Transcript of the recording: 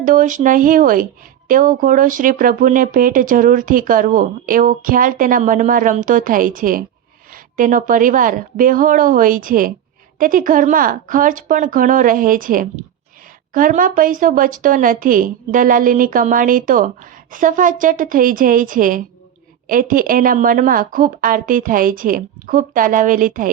દોષ નહીં હોય તેવો ઘોડો શ્રી પ્રભુને ભેટ જરૂરથી કરવો એવો ખ્યાલ તેના મનમાં રમતો થાય છે. તેનો પરિવાર બેહોળો હોય છે, તેથી ઘરમાં ખર્ચ પણ ઘણો રહે છે. ઘરમાં પૈસો બચતો નથી. દલાલીની કમાણી તો સફાચટ થઈ જાય છે. એથી એના મનમાં ખૂબ આરતી થાય છે, ખૂબ તાલાવેલી થાય.